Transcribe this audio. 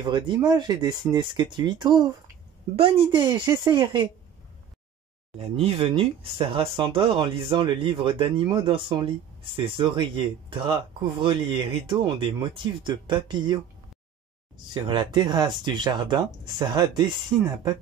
Livre d'images et dessiner ce que tu y trouves. Bonne idée, j'essayerai. La nuit venue, Sarah s'endort en lisant le livre d'animaux dans son lit. Ses oreillers, draps, couvre-lits et rideaux ont des motifs de papillons. Sur la terrasse du jardin, Sarah dessine un papillon.